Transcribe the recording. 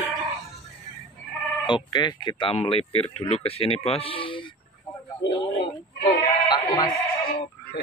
Oke, kita melipir dulu ke sini, bos. Mas.